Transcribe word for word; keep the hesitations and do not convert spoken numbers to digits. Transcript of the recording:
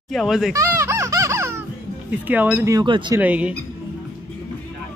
की आवाज़ एक, इसकी आवाज़ नियो को अच्छी लगेगी।